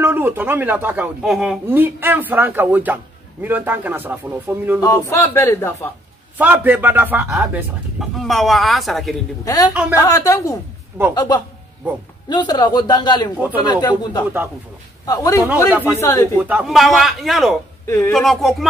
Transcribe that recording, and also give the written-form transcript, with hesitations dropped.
Lolu tɔnɔ min latɔ a kan o di. Ni 1 franc ka o jan, miliyɔn 10 kana sara fɔlɔ fo miliyɔn 5. F'a bɛɛ de dafa. F'a bɛɛ ba dafa, a y'a bɛɛ sara kelen. N ba wa a y'a sara kelen de bolo. A tɛ n kun. Bon. Agba. Bon. N'o sara ko dangalen ko fɛn tɛ n kun ta. Ko t'a kun fɔlɔ. Wari di san de ten. N ba wa n y'a dɔn. Tɔnɔ ko kuma.